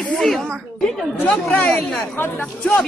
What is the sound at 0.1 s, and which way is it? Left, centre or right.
Speech, centre.